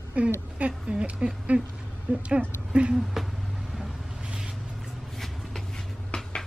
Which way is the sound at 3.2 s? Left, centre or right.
Centre.